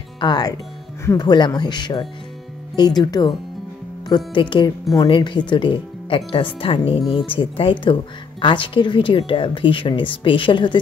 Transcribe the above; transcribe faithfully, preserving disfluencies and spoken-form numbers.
আর ভোলা মহেশ্বর, এই দুটো প্রত্যেকের মনের ভেতরে একটা স্থান নিয়ে নিয়েছে। তাই তো আজকের ভিডিওটা ভীষণ স্পেশাল হতে।